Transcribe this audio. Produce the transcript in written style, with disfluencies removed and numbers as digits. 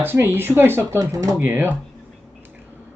아침에 이슈가 있었던 종목이에요.